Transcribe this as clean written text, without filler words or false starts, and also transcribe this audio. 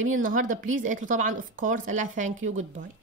النهارده please؟ قالت له طبعا of course. قال لها thank you، goodbye.